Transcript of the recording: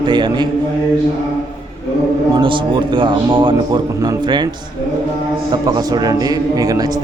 అని మనస్ఫూర్తిగా అమ్మవారిని కోరుకుంటున్నాను ఫ్రెండ్స్. తప్పక చూడండి, మీకు నచ్చితే.